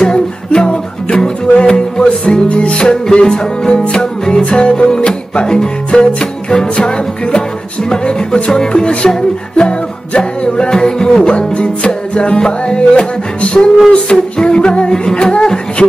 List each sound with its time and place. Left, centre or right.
0.0 s music: centre
7.9 s music: left
11.2 s music: left
14.0 s music: centre
15.8 s speech: centre